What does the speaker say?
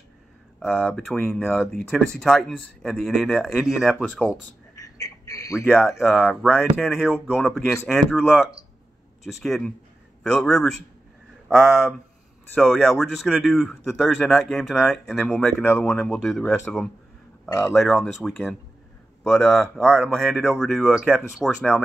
Between the Tennessee Titans and the Indianapolis Colts. We got Ryan Tannehill going up against Andrew Luck. Just kidding. Philip Rivers. So, yeah, we're just going to do the Thursday night game tonight, and then we'll make another one, and we'll do the rest of them later on this weekend. But, all right, I'm going to hand it over to Captain Sports now.